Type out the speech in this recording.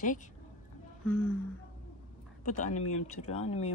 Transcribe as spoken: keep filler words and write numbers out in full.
Hmm. Bu da anemiyum türü. Anemiyum.